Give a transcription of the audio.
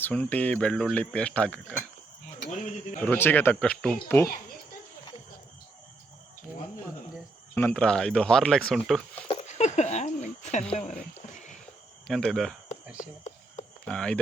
ಶುಂಠಿ ಬೆಳ್ಳುಳ್ಳಿ ಪೇಸ್ಟ್ ಹಾಕಕ್ಕೆ, ರುಚಿಗೆ ತಕ್ಕಷ್ಟು ಉಪ್ಪು. ನಂತರ ಇದು ಹಾರ್ಲೆಕ್ಸ್ ಉಂಟು. ಎಂತ ಇದು? ಇದು.